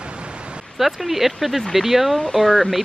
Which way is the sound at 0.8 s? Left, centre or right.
Centre.